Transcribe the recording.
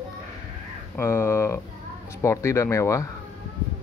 Sporty dan mewah.